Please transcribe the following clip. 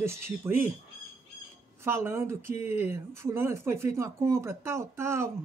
Desse tipo aí, falando que fulano foi feita uma compra tal, tal,